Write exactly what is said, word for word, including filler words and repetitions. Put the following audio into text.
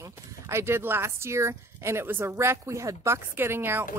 I did last year, and it was a wreck. We had bucks getting out.